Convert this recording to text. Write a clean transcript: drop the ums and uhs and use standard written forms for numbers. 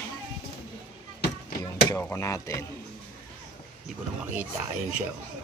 Ito yung choco natin. Hindi ko na makita. Ayun siya. Oh.